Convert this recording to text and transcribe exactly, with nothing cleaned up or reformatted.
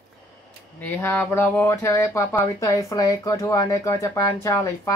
นี่ฮาบราโวเทเวปปาวิเตยเฟลโกทัวเนโกจะปันชาลีฟา